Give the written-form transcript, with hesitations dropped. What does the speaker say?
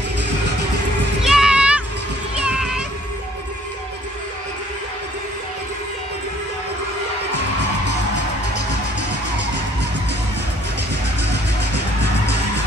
Yeah! Yes!